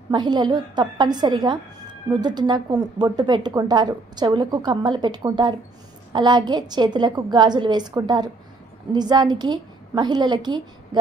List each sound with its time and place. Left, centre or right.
0.1 s a woman's voice: centre